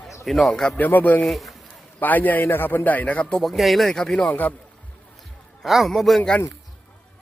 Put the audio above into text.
พี่น้องครับเดี๋ยวมาเบิง ปลาใหญ่นะครับเพิ่นได้นะครับตัวบักใหญ่เลยครับพี่น้องครับ เอามาเบิงกัน